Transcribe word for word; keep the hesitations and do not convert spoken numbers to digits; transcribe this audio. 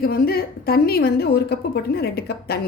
இது வந்து தண்ணி வந்து ஒரு கப்பு போட்டிங்கன்னா ரெண்டு கப் தண்ணி.